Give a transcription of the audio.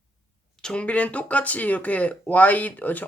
정비례는 똑같이 이렇게 y.